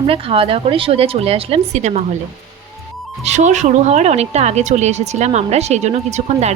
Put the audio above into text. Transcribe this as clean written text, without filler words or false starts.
আমরা খাওয়া দাওয়া করে সোজা চলে আসলাম সিনেমা হলে। শো শুরু হওয়ার অনেকটা আগে চলে এসেছিলাম আমরা, সেই জন্য কিছুক্ষণ দাঁড়িয়ে।